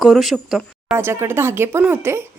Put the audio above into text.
करू शकतो. माझ्याकडे धागे पण होते.